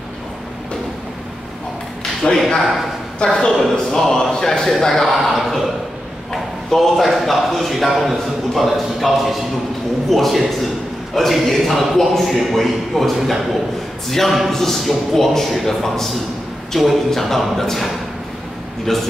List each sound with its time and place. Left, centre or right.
2.2 s speech: centre
2.6 s a man's voice: centre
3.3 s a man's voice: centre